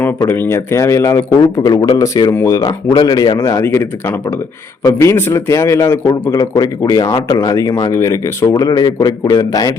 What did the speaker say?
சிரமப்படுவீங்க. தேவையில்லாத கொழுப்புகள் உடலில் சேரும் போது தான் உடல் எடையானது அதிகரித்து காணப்படுது. இப்போ பீன்ஸில் தேவையில்லாத கொழுப்புகளை குறைக்கக்கூடிய ஆற்றல் அதிகமாகவே இருக்குது. ஸோ உடல் எடையை குறைக்கக்கூடிய டயட்.